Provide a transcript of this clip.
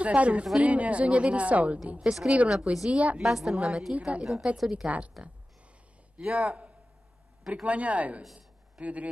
Fare un film bisogna avere i soldi, per scrivere una poesia bastano una matita ed un pezzo di carta. Я преклоняюсь.